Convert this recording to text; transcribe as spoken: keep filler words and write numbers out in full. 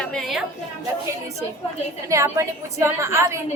અમે અહીંયા લખેલી છે. અને આપણને પૂછવામાં આવે.